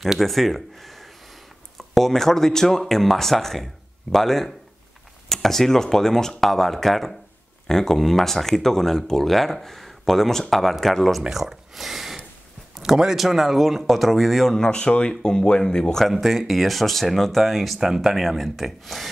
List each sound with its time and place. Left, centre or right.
0.0 s speech: centre
14.7 s speech: left
16.1 s speech: centre